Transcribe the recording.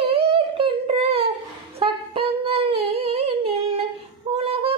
கேட்கின்ற சட்டங்கள் ஏன் இல்லை? உலக.